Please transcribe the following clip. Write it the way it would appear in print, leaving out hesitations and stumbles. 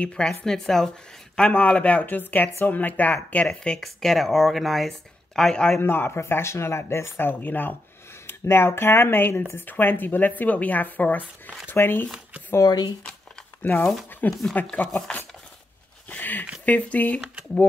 Pressing it. So I'm all about just get something like that, get it fixed, get it organized. I'm not a professional at this, so you know. Now, car maintenance is 20, but let's see what we have first. 20, 40, no, oh my God. 50,